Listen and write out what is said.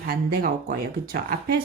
반대가 올 거예요. 그쵸? 앞에서.